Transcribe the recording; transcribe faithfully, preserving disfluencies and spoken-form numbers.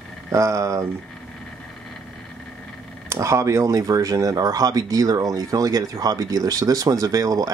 Um, a hobby only version, and or hobby dealer only. You can only get it through hobby dealers. So this one's available.